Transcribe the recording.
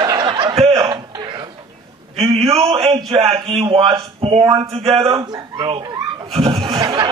Dale, do you and Jackie watch porn together? No.